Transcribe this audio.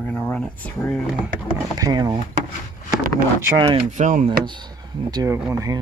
We're going to run it through our panel. I'm going to try and film this and do it one hand.